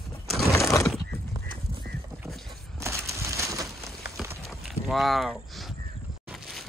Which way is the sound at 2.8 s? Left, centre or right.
Centre.